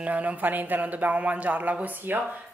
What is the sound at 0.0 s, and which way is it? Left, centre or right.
Speech, right.